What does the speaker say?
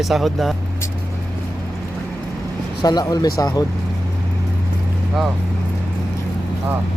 Sahod na. Sana all may sahod. Oh. Ah.